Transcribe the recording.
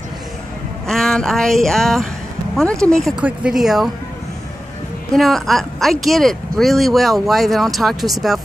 And I wanted to make a quick video. You know, I get it really well why they don't talk to us about